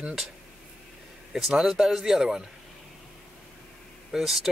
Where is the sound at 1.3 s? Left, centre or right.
Centre.